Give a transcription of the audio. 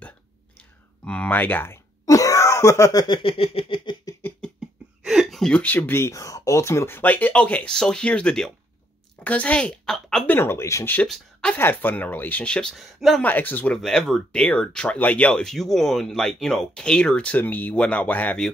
My guy. You should be ultimately like, okay, so here's the deal. Because, hey, I've been in relationships. I've had fun in relationships. None of my exes would have ever dared try, like, yo, if you go on, like, you know, cater to me, whatnot, what have you.